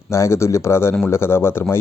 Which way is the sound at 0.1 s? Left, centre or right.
Left.